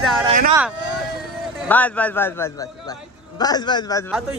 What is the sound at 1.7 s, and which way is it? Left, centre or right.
A man's voice, centre.